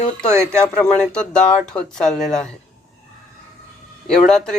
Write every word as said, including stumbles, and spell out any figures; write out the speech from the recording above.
होतोय त्याप्रमाणे तो दाट होत चाललेला आहे. एवढा तरी.